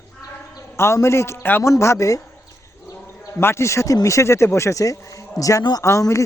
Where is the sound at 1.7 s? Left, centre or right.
Left.